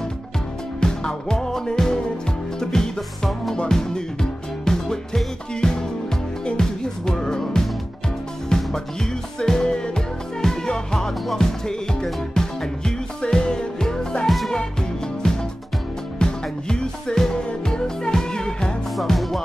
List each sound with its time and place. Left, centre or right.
0.7 s music: centre
3.5 s speech: centre
6.4 s music: centre
14.2 s music: centre
15.2 s music: centre
18.9 s music: centre